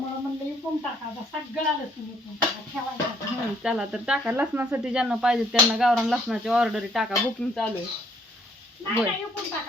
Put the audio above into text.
म्हणलं विकून टाका आता सगळा लसूण विकून टाका, ठेवायचा. चला तर टाका लसणासाठी ज्यांना पाहिजे त्यांना गावरान लसणाची ऑर्डर टाका, बुकिंग चालू आहे. नाही नाही, विकून टाका.